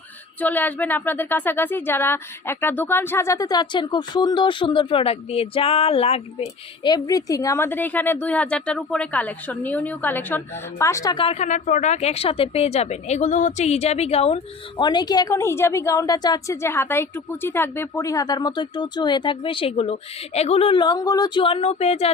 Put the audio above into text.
চলে আসবেন আপনাদের কাছাকাছি। যারা একটা দোকান সাজাতে চাচ্ছেন খুব সুন্দর সুন্দর প্রোডাক্ট দিয়ে, যা লাগবে এভরিথিং। আমাদের এখানে 2000টার উপরে collection, new new collection, 5টা কারখানার প্রোডাক্ট একসাথে পেয়ে যাবেন। এগুলো হচ্ছে হিজাবি গাউন। অনেকে এখন হিজাবি গাউনটা চাচ্ছে যে হাতায় একটু কুচি থাকবে, পরি হাতার মতো একটু উঁচু হয়ে থাকবে, সেগুলো। এগুলো লংগুলো 54 পেয়ে যাচ্ছে।